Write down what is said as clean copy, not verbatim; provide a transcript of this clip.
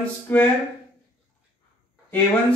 Square a1.